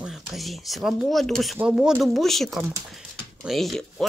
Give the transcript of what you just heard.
Ой, кози. Свободу, свободу бусикам. Ой,